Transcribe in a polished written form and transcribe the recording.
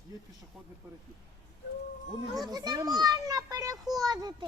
Є пішохідний перехід. Вони є наземні. Можна переходити.